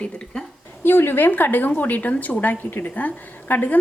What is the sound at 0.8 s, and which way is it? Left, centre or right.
A woman's voice, left.